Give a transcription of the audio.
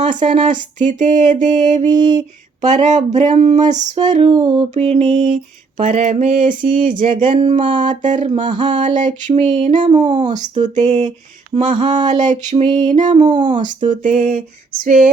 ఆసనస్థితే దేవి పరబ్రహ్మస్వరూపిణి పరమేశీ జగన్మాతర్మహాలక్ష్మీ నమోస్తుతే. మహాలక్ష్మీ నమోస్తుతే.